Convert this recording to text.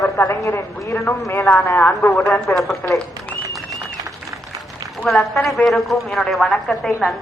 கலைஞரின் உயிரினும் மேலான அன்பு உடன்பிறப்புகளே, உங்கள் அத்தனை பேருக்கும் என்னுடைய வணக்கத்தை, நன்றி.